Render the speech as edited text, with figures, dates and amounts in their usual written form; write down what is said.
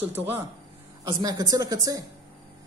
של תורה, אז מהקצה לקצה.